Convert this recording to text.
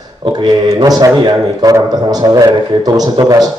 O que non sabían e que ahora empezan a saber é que todos e todas.